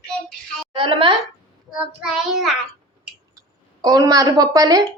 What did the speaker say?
झालं मा? कोण मारू पप्पाले?